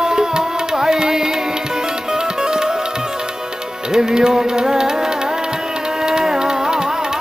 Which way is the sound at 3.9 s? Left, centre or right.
Right.